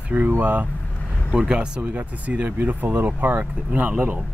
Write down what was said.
Through Burgasser, we got to see their beautiful little park. Not little,